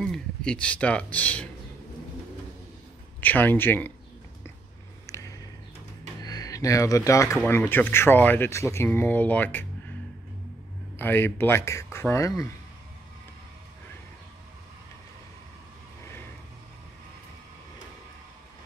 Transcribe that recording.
It starts changing. Now the darker one, which I've tried, it's looking more like a black chrome.